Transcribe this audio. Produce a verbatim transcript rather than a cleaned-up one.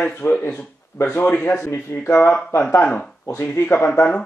En su, en su versión original significaba pantano, o significa pantano.